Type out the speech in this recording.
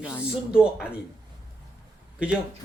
씀도 아닌. 그죠?